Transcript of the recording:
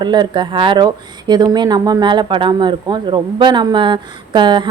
இருக்க ஹேரோ எதுவுமே நம்ம மேலே படாமல் இருக்கும். ரொம்ப நம்ம.